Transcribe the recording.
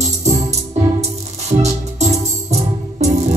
(no speech)